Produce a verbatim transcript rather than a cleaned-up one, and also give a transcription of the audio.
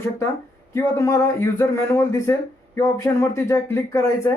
शकता किंवा तुम्हाला युजर मॅन्युअल दिसेल, या ऑप्शनवरती ज्या क्लिक करायचं आहे.